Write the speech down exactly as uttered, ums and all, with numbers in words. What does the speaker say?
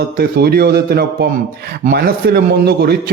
സൂര്യോദയത്തിനൊപ്പം മനസ്സിലും ഒന്ന് കുറിച്ചു.